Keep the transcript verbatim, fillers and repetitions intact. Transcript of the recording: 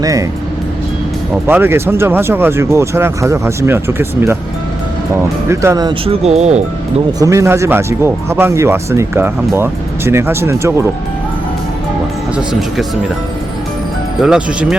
어, 빠르게 선점하셔가지고 차량 가져가시면 좋겠습니다. 어, 일단은 출고 너무 고민하지 마시고 하반기 왔으니까 한번 진행하시는 쪽으로 한번 하셨으면 좋겠습니다. 연락 주시면.